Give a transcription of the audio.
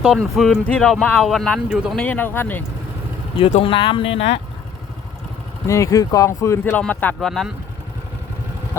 ต้นฟืนที่เรามาเอาวันนั้นอยู่ตรงนี้นะท่านนี่ อยู่ตรงน้ำนี่นะ นี่คือกองฟืนที่เรามาตัดวันนั้น